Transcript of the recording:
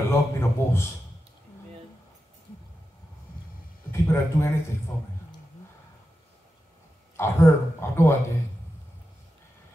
Love me the most. Amen. The people that do anything for me. I heard them. I know I did.